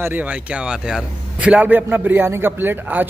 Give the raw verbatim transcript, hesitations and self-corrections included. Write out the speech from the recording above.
अरे भाई क्या बात है यार। फिलहाल भाई अपना बिरयानी का प्लेट आ।